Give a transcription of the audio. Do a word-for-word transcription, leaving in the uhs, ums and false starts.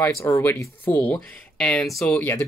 Drives are already full. And so, yeah, the